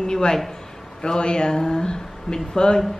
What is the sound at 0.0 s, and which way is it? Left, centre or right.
A woman's voice, left.